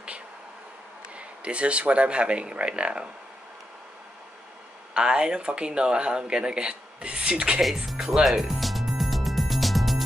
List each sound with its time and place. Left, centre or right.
1.1 s speech: right
4.9 s speech: right
7.7 s music: centre